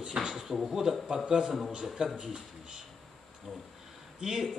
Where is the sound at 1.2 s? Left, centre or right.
Right.